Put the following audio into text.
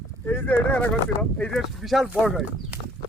এই যে এটা খেলা করছিলাম, এই যে বিশাল বড় সাইজ।